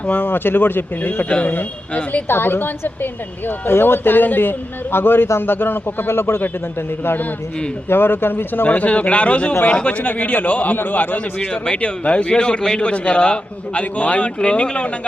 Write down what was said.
మా చెల్లి కూడా చెప్పింది కట్టిందని. అసలు ఈ తాళి కాన్సెప్ట్ ఏంటండి? ఏమో తెలియదండి. అఘోరి తన దగ్గర ఉన్న కుక్క పిల్ల కూడా కట్టిందంటండి తాడు. మరి ఎవరు కనిపించినా కూడా. ఇక్కడ ఆ రోజు బయటకు వచ్చిన వీడియోలో, అప్పుడు ఆ రోజు బయట వీడియో ఒకటి బయటకు వచ్చింది కదా, అది ట్రెండింగ్ లో ఉన్నాం.